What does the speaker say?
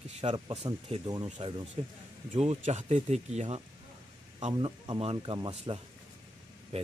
Sir पसंद थे दोनों साइडों से, जो चाहते थे कि यहाँ अमन अमान का मसला।